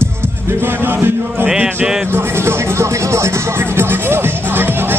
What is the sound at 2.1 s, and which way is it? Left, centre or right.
Music, right.